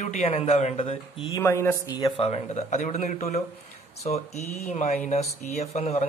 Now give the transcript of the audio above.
ചെയ്യാൻ എന്താ വേണ്ടത്? E minus EF ആ വേണ്ടത്. അത് ഇവിടുന്ന് കിട്ടുമല്ലോ. So E minus EF എന്ന് പറഞ്ഞ.